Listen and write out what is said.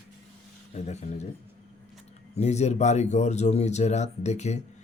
এই দেখেন, এই যে নিজের বাড়ি ঘর জমি জেরাত দেখে।